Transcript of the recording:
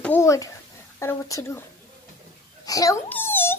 Bored. I don't know what to do. Help me!